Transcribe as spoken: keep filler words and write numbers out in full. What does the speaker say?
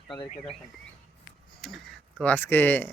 আপনাদেরকে দেখাই। তো আজকে।